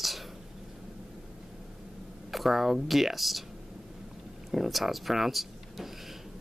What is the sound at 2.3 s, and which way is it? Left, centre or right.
Speech, centre.